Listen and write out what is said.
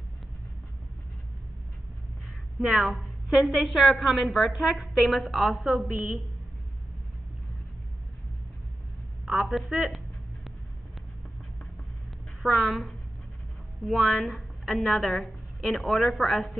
Now, since they share a common vertex, they must also be opposite from one another in order for us to